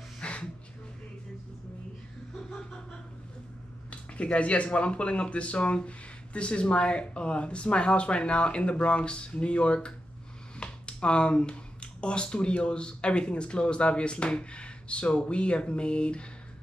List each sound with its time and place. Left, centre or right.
0.2 s gasp: left
3.9 s speech: left